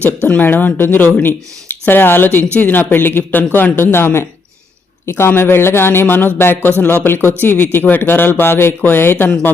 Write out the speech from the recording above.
చెప్తాను మేడం అంటుంది రోహిణి. సరే ఆలోచించి, ఇది నా పెళ్లి గిఫ్ట్ అనుకో అంటుంది ఆమె. ఇక ఆమె వెళ్ళగానే మనోజ్ బ్యాగ్ కోసం లోపలికి వచ్చి వితికి వెటకారాలు బాగా ఎక్కువయ్యాయి, తనను.